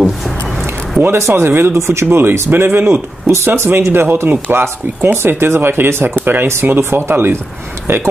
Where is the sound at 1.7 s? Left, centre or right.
Right.